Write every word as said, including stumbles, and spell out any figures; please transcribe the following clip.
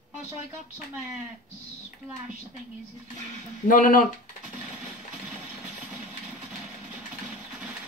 Also, I got some uh, splash thingies if you need them. No, no, no.